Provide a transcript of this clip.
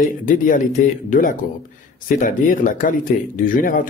D'idéalité de la courbe, c'est-à-dire la qualité du générateur.